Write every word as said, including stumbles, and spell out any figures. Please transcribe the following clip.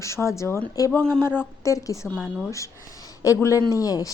স্বজন এবং আমার রক্তের কিছু মানুষ এগুলো নিয়ে।